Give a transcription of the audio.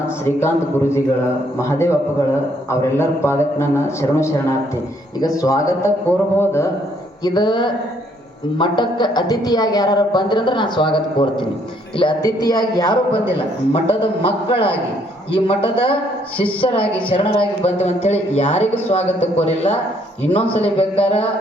ಶ್ರೀಕಾಂತ್ ಗುರುಜಿಗಳ, ಮಹಾದೇವಪ್ಪಗಳ, ಅವರೆಲ್ಲರ ಪಾದಕ್ಕೆ ನನ್ನ ಶರಣು ಶರಣಾರ್ಥಿ. ಈಗ ಸ್ವಾಗತ ಕೋರ್ಬೋದ. ಇದು ಮಠಕ್ಕೆ ಅತಿಥಿಯಾಗಿ ಯಾರು ಬಂದ್ರಂದ್ರೆ ನಾನು ಸ್ವಾಗತ ಕೋರ್ತೀನಿ. ಇಲ್ಲಿ ಅತಿಥಿಯಾಗಿ ಯಾರೂ ಬಂದಿಲ್ಲ, ಮಠದ ಮಕ್ಕಳಾಗಿ, ಈ ಮಠದ ಶಿಷ್ಯರಾಗಿ, ಶರಣರಾಗಿ ಬಂದೇವು ಅಂತೇಳಿ ಯಾರಿಗೂ ಸ್ವಾಗತ ಕೋರಿಲ್ಲ. ಇನ್ನೊಂದ್ಸಲಿ ಬೇಕಾರ.